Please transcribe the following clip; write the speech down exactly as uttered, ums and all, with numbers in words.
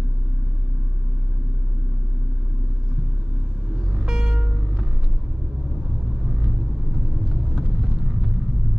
(no speech)